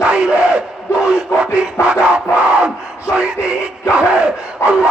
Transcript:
চাইলে 2 কোটি তাজা প্রাণ শহীদ ঈদগাহে আল্লাহ।